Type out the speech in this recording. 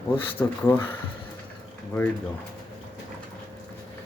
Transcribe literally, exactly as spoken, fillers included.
Ось така байда.